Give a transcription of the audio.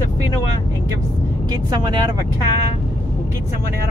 Whenua and get someone out of a car or get someone out.